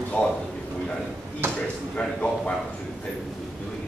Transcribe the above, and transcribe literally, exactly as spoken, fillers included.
It's odd that if we only interesting, we've only got one or two people who are doing